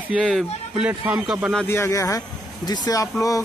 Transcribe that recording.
ये प्लेटफॉर्म का बना दिया गया है, जिससे आप लोग।